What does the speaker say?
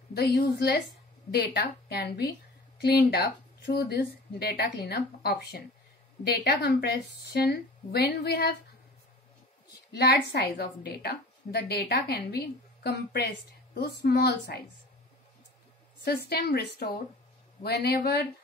The useless data can be cleaned up through this data cleanup option. Data compression, when we have large size of data, the data can be compressed to small size. System restore, whenever